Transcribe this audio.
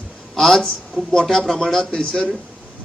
आज खूब मोठ्या प्रमाणात थंयसर.